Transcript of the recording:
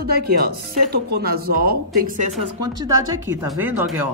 Daqui, ó, cetoconazol, tem que ser essas quantidades aqui, tá vendo, ó?